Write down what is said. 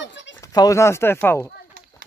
Faul, zna šta je faul.